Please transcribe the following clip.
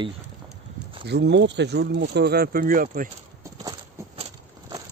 Je vous le montre et je vous le montrerai un peu mieux après.